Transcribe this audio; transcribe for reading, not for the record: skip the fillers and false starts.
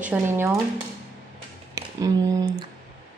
Ninyo.